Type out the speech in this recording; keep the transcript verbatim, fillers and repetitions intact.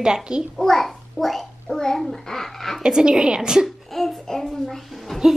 Ducky. What? What? What? It's in your hand. It's in my hand.